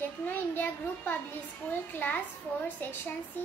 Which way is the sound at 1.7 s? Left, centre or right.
Left.